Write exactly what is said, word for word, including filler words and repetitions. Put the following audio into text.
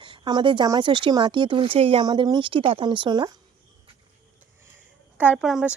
আমাদের জামাই ষষ্ঠী মাতিয়ে তুলছে এই আমাদের মিষ্টি তাতান সোনা। তারপর আমরা।